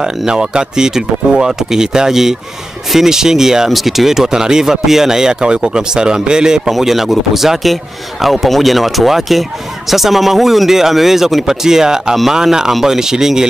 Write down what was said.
Na wakati tulipokuwa tukihitaji finishing ya msikiti wetu wa Tana River, pia na yeye akawa yuko kwa mstari wa mbele pamoja na grupu zake au pamoja na watu wake. Sasa mama huyu ndiye ameweza kunipatia amana ambayo ni shilingi.